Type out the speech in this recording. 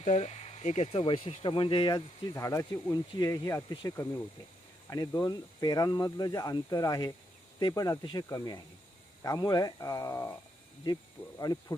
तर एक याचं वैशिष्ट्य म्हणजे याची झाडाची उंची आहे ही अतिशय कमी होते आणि दोन पेरांमधलं जे अंतर आहे ते पण अतिशय कमी आहे. त्यामुळे जे आणि.